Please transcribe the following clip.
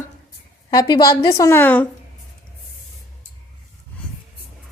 Happy birthday সোনা।